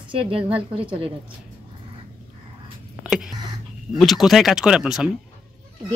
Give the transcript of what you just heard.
সে দেখভাল করে চলে যাচ্ছে। বলছি, কোথায় কাজ করে আপনার স্বামী?